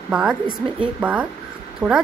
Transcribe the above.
बाद इसमें एक बार थोड़ा